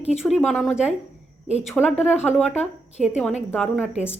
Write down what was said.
কিছুরই বানানো যায়। এই ছোলার ডালের হালুয়াটা খেতে অনেক দারুণ আর টেস্ট।